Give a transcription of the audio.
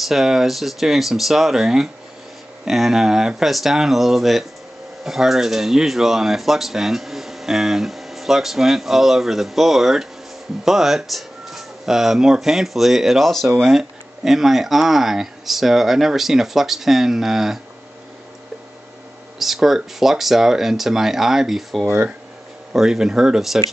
So I was just doing some soldering, and I pressed down a little bit harder than usual on my flux pen, and flux went all over the board, but more painfully, it also went in my eye. So I've never seen a flux pen squirt flux out into my eye before, or even heard of such.